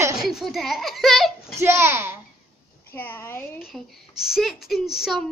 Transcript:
Truth or dare? Dare. Okay. Okay. Sit in some.